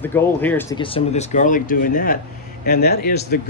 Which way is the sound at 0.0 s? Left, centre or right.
Centre.